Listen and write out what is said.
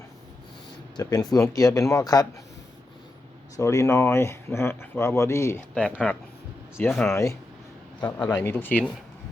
จะเป็นเฟืองเกียร์เป็นหม้อคลัตช์ solenoid นะฮะ valve body แตกหักเสียหาย ครับอะไหล่มีทุกชิ้น